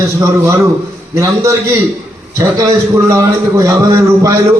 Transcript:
చేస్తున్నారు. వారు మీరందరికీ చర్కల స్కూల్ ఉండాలని మీకు 50,000 రూపాయలు.